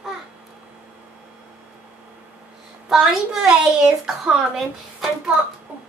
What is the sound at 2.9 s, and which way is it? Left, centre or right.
A woman's voice, centre.